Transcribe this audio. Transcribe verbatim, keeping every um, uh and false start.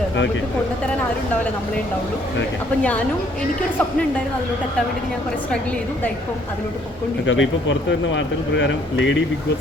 നമുക്ക് കൊണ്ടുതരാൻ ആരും ഉണ്ടാവില്ല, നമ്മളേ ഉണ്ടാവുള്ളൂ. അപ്പൊ ഞാനും എനിക്കൊരു സ്വപ്നം ഉണ്ടായിരുന്നു, അതിലോട്ട് എത്താൻ വേണ്ടിയിട്ട് ഞാൻ കുറെ സ്ട്രഗിൾ ചെയ്തു. ദാ ഇപ്പം അതിലോട്ട് പൊയ്ക്കൊണ്ടിരിക്കും. ഓക്കെ, അപ്പോൾ ഇപ്പോൾ പുറത്തു വരുന്ന വാർത്തകൾ പ്രകാരം lady big boss.